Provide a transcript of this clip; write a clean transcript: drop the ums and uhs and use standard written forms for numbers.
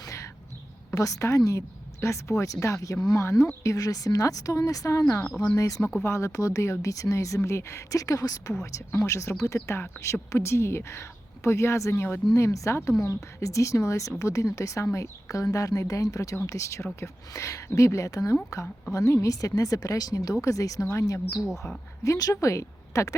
В останній Господь дав їм манну, і вже 17-го Нисана вони смакували плоди обіцяної землі. Тільки Господь може зробити так, щоб події, пов'язані одним задумом, здійснювались в один і той самий календарний день протягом тисячі років. Біблія та наука, вони містять незаперечні докази існування Бога. Він живий. Так.